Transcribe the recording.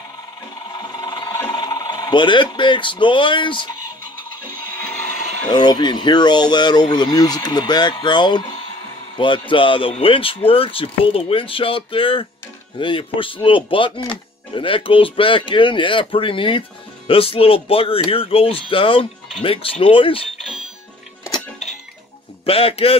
But it makes noise. I don't know if you can hear all that over the music in the background. But the winch works. You pull the winch out there, and then you push the little button, and that goes back in. Yeah, pretty neat. This little bugger here goes down, makes noise. Back end.